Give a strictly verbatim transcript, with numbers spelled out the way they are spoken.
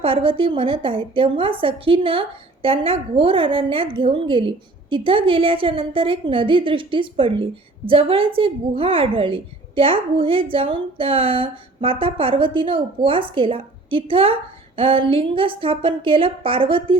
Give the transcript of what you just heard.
पार्वती म्हणत आहे. तेव्हा सखीनं त्यांना घोर अरण्यात घेऊन गेली. तिथं गेल्याच्या नंतर एक नदी दृष्टीस पडली. जवळच एक गुहा आढळली. त्या गुहेत जाऊन माता पार्वतीनं उपवास केला. तिथं लिंग स्थापन केलं पार्वती.